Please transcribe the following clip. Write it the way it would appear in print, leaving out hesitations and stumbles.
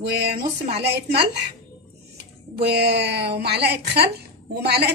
ونص معلقه ملح، ومعلقة خل، ومعلقة.